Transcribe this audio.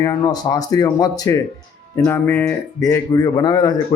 શાસ્ત્રીય મત છે એના મેં બે એક વિડીયો બનાવેલા છે.